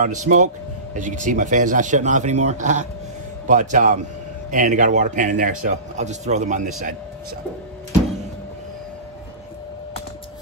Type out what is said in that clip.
To smoke. As you can see, my fan's not shutting off anymore. But, and I got a water pan in there, so I'll just throw them on this side. So.